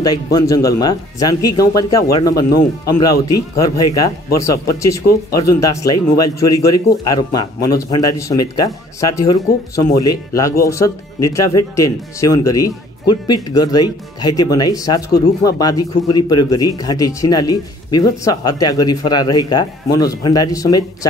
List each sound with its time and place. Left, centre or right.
0.0 s speech: centre
6.1 s speech: left
7.1 s speech: centre